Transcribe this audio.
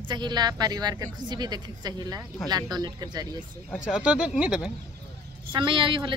चाहिला, परिवार के खुशी भी देखे चाहिला ब्लड डोनेट के जरिए से। अच्छा, तो नहीं देबे? समय अभी होले।